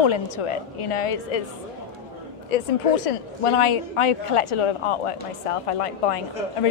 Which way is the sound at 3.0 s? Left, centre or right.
Left.